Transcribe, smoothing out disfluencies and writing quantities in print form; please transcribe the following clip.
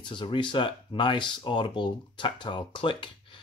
It is a reset, nice audible tactile click.